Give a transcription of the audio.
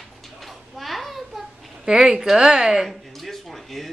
Very good. And this one is.